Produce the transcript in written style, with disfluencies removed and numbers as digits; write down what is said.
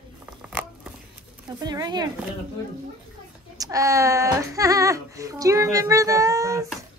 Open it right here. Do you remember those?